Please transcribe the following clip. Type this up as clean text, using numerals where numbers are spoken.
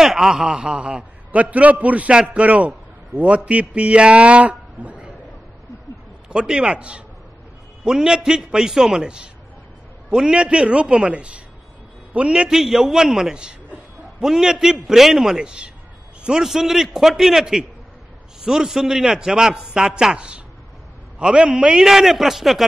આહા હા હા, કતરો પુરુષાર્થ કરો વોતી પિયા મળે. ખોટી વાત છે. પુણ્યથી જ પૈસો મળે છે, પુણ્યથી રૂપ મળે છે, પુણ્યથી યૌવન મળે છે, પુણ્યથી બ્રેન મળે છે. સુરસુંદરી ખોટી નથી, સુરસુંદરીના જવાબ સાચા છે. હવે મૈણાને પ્રશ્ન.